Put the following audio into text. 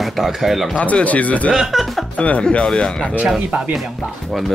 打开狼它这个其实真的很漂亮啊。两枪一把变两把。完了。